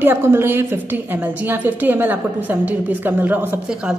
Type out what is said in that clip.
आपको मिल रही है 50 ml। जी हाँ, 50 ml आपको 270 रुपीज का मिल रहा है। और सबसे खास